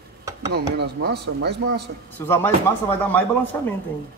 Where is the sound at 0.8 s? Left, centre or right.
Right.